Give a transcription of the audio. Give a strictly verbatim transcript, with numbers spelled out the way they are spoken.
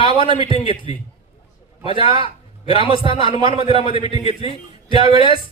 गावानं मिटिंग घेतली, माझ्या ग्रामस्थांना हनुमान मंदिरामध्ये मिटिंग घेतली. त्यावेळेस.